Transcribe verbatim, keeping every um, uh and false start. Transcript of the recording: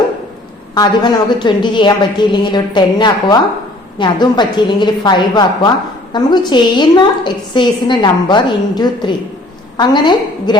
ആദ്യമേ നമുക്ക് ട്വൻറ്റി ചെയ്യാൻ പറ്റിയില്ലെങ്കിൽ ഒരു ടെൻ ആക്കുക. ഇനി അതും പറ്റിയില്ലെങ്കിൽ ഫൈവ് ആക്കുക. നമുക്ക് ചെയ്യുന്ന എക്സസൈസിന്റെ number into three. അങ്ങനെ.